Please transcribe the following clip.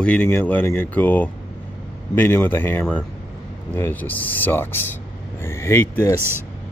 Heating it, letting it cool, beating with a hammer. It just sucks. I hate this.